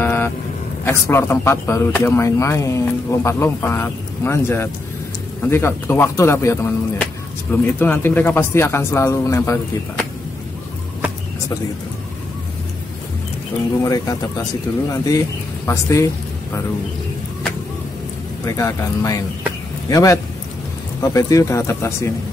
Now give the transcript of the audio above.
explore tempat, baru dia main-main, lompat-lompat, manjat. Nanti butuh waktu tapi ya teman-teman ya. Sebelum itu nanti mereka pasti akan selalu nempel ke kita. Seperti itu. Tunggu mereka adaptasi dulu, nanti pasti baru mereka akan main. Ya Bet, kok Betty udah adaptasi ini.